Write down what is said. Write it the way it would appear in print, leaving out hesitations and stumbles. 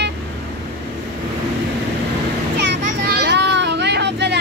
حالا آقای.